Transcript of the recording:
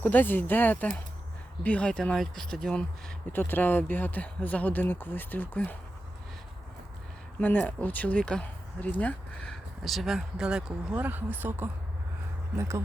Кудись йдете, бігаєте навіть по стадіону. І то треба бігати за годинниковою стрілкою. У мене у чоловіка рідня живе далеко в горах високо на.